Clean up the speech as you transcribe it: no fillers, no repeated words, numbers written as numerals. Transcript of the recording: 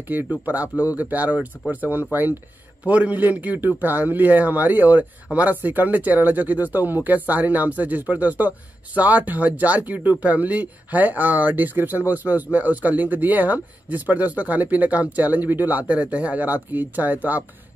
YouTube पर आप लोगों के प्यार और सपोर्ट से 1.4 मिलियन की यूट्यूब फैमिली है हमारी। और हमारा सेकंड चैनल है जो कि दोस्तों मुकेश साहनी नाम से, जिस पर दोस्तों 60,000 की यूट्यूब फैमिली है। डिस्क्रिप्शन बॉक्स में उसमें उसका लिंक दिए हैं हम, जिस पर दोस्तों खाने पीने का हम चैलेंज वीडियो लाते रहते हैं। अगर आपकी इच्छा है तो आप